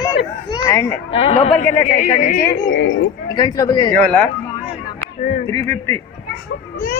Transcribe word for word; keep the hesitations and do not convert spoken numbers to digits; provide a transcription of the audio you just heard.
And లోపలికి వెళ్ళొచ్చా ఇక్కడ నుంచి? ఇక్కడ నుంచి లోపలికి. Three fifty.